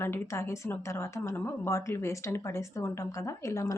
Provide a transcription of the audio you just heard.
ఇలాంటివి తాగేసిన తర్వాత మనము బాటిల్ వేస్ట్ అని పడేస్తూ ఉంటాం కదా, ఇలా మనం.